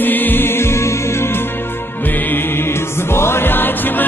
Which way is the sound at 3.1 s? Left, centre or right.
Left.